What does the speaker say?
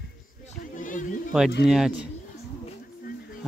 Поднять.